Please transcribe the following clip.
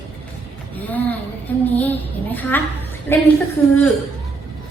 เล่มนี้เห็นไหมคะ เล่มนี้ก็คือ